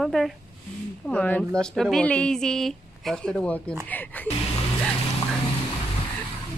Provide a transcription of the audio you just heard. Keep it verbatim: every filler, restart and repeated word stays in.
Bear. Come on. Don't Last bit of be walking. Lazy. Last bit of walking.